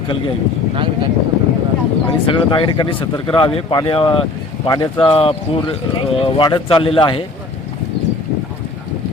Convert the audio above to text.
दखल घ्यावी आणि सगळ्या नागरिकांनी सतर्क राहावे. पाण्याचा पूर वाढत चाललेला आहे.